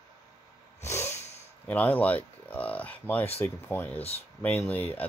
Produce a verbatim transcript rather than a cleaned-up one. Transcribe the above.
And I like, uh, my sticking point is mainly at